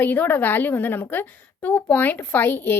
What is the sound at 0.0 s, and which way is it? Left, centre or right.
A woman's voice, left.